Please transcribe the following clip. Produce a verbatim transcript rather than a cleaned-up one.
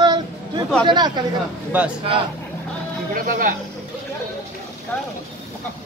बस. इकडे बघा.